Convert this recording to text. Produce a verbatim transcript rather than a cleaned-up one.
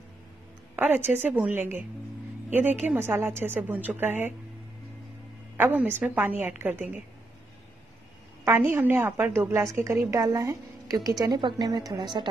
और अच्छे से भून लेंगे। ये देखिए मसाला अच्छे से भून चुका है। अब हम इसमें पानी ऐड कर देंगे। पानी हमने यहाँ पर दो ग्लास के करीब डालना है, क्योंकि चने पकने में थोड़ा सा टाइम।